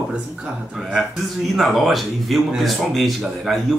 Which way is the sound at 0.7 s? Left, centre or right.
Centre.